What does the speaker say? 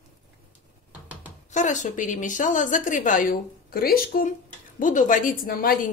Хорошо перемешала, закрываю крышку. Буду варить на маленьком.